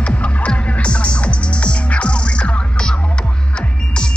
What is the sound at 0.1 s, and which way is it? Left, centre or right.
Music, left.